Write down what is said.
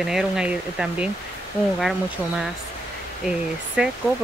Tener también un hogar mucho más seco.